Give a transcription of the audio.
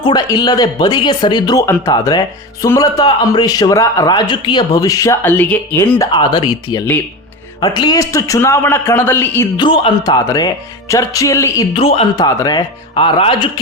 ಕೂಡ ಇಲ್ಲದೆ ಬದಿಗೆ ಸರಿದ್ರು ಅಂತಾದ್ರೆ ಸುಮಲತಾ ಅಂಬರೀಶ್ ಅವರ ರಾಜಕೀಯ ಭವಿಷ್ಯ ಅಲ್ಲಿಗೆ ಎಂಡ್ ಆದ ರೀತಿಯಲ್ಲಿ. ಅಟ್ಲೀಸ್ಟ್ ಚುನಾವಣಾ ಕಣದಲ್ಲಿ ಇದ್ರು ಅಂತಾದರೆ, ಚರ್ಚೆಯಲ್ಲಿ ಇದ್ರು ಅಂತಾದರೆ ಆ ರಾಜಕೀಯ.